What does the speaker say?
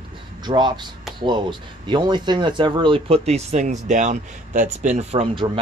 Drops close. The only thing that's ever really put these things down that's been from